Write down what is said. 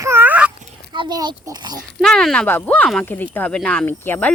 না না না বাবু, আমাকে দিতে হবে না, আমি কি আবার।